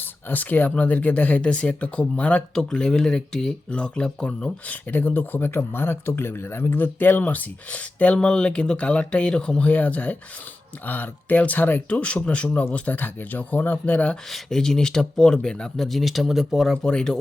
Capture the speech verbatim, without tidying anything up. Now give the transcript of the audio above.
আজকে আপনাদেরকে দেখাইতেছি একটা খুব মারাত্মক লেভেলের একটি লকলাভ কন্ডম। এটা কিন্তু খুব একটা মারাত্মক লেভেলের। আমি কিন্তু তেল মারছি, তেল মারলে কিন্তু কালারটা এরকম হয়ে যায়, আর তেল ছাড়া একটু শুকনো শুকনো অবস্থায় থাকে। যখন আপনারা এই জিনিসটা পরবেন, আপনার জিনিসটার মধ্যে পরার পরে এটা।